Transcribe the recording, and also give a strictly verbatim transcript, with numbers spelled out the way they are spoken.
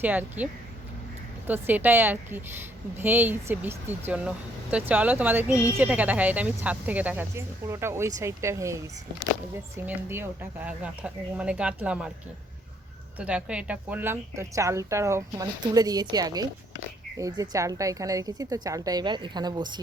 আর কি। তো সেটাই আর কি ভেঙেছে বৃষ্টির জন্য। তো চলো তোমাদেরকে নিচে থেকে দেখাই, এটা আমি ছাদ থেকে দেখাচ্ছি। পুরোটা ওই সাইডটা ভেঙে গেছি, ওই যে সিমেন্ট দিয়ে ওটা গাঁথা মানে গাঁথলাম আর কি। তো দেখো এটা করলাম, তো চালটা মানে তুলে দিয়েছি আগে, এই যে চালটা এখানে রেখেছি, তো চালটা এবার এখানে বসিয়ে।